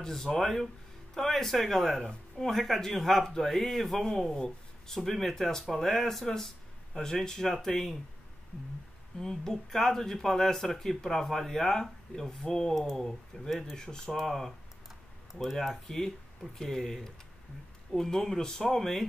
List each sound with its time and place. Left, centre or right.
0.0 s speech: centre
9.2 s speech: centre
13.5 s speech: centre
13.7 s speech: centre
15.6 s speech: centre